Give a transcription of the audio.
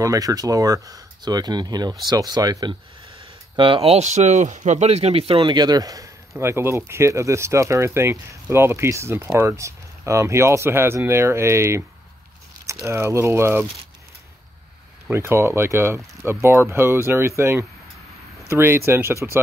Want to make sure it's lower so I can, you know, self-siphon. Also, my buddy's going to be throwing together like a little kit of this stuff and everything with all the pieces and parts. He also has in there a little, what do you call it, like a barb hose and everything. 3/8 inch, that's what size.